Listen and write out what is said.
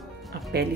A pele